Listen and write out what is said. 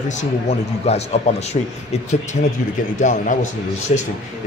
Every single one of you guys up on the street. It took 10 of you to get me down, and I wasn't resisting.